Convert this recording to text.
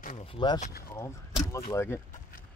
I don't know if Leff's home. Doesn't look like it.